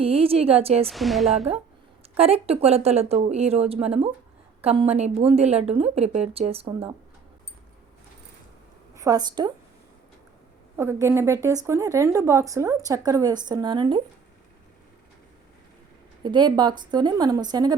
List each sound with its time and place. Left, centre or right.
0.0 s speech: right
0.9 s a woman's voice: centre
2.1 s speech: right
9.0 s a woman's voice: centre
10.8 s speech: centre
16.2 s speech: centre